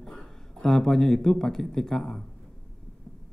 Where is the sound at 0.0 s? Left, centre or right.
Centre.